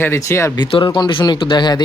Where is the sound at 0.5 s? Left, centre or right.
Left.